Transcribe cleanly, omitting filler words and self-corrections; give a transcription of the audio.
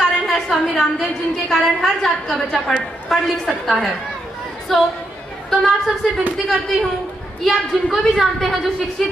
कारण है स्वामी रामदेव, जिनके कारण हर जात का बच्चा पढ़ लिख सकता है। तो मैं आप सबसे विनती करती हूँ कि आप जिनको भी जानते हैं जो शिक्षित।